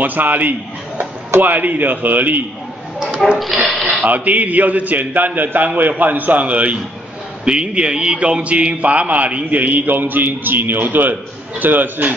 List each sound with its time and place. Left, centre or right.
0.0 s a man's voice: right
3.2 s speech: centre
4.0 s a man's voice: right